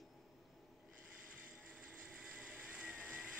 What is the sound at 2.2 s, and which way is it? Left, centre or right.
Vehicle, centre.